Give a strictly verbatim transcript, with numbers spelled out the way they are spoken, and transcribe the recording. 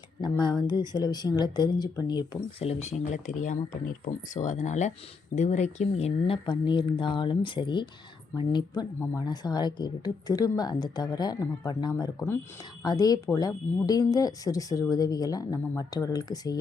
நம்ம வந்து சில விஷயங்களை தெரிஞ்சு பண்ணியிருப்போம், சில விஷயங்களை தெரியாமல் பண்ணியிருப்போம். ஸோ அதனால் இதுவரைக்கும் என்ன பண்ணியிருந்தாலும் சரி, மன்னிப்பு நம்ம மனசார கேட்டுட்டு திரும்ப அந்த தவறை நம்ம பண்ணாமல் இருக்கணும். அதே போல் முடிந்த சிறு சிறு உதவிகளை நம்ம மற்றவர்களுக்கு செய்ய.